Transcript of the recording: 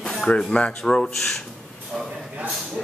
Great Max Roach.